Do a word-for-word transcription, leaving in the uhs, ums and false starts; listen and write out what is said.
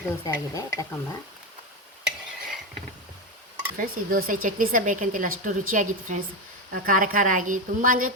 ದೋಸೆ ಆಗಿದೆ, ತಕೊಂಬ. ಫ್ರೆಂಡ್ಸ್, ಈ ದೋಸೆ ಚಟ್ನಿ ಸಹ ಬೇಕಂತಿಲ್ಲ, ಅಷ್ಟು ರುಚಿಯಾಗಿತ್ತು ಫ್ರೆಂಡ್ಸ್. ಖಾರ ಖಾರ ಆಗಿ ತುಂಬ ಅಂದರೆ.